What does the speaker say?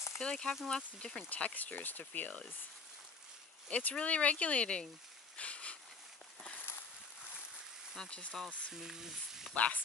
I feel like having lots of different textures to feel is, it's really regulating. Not just all smooth plastic.